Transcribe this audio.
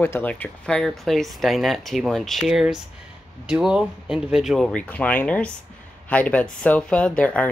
With electric fireplace, dinette table and chairs, dual individual recliners, hide-a-bed sofa. There are